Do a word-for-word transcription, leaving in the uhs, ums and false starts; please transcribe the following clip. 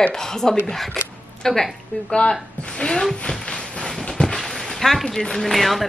Okay, pause, I'll be back. Okay, we've got two packages in the mail that